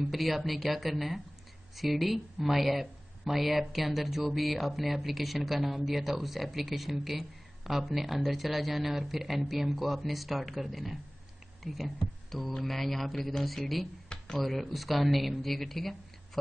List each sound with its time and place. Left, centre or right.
0.0 s speech: centre
14.0 s a sound: centre
14.4 s speech: centre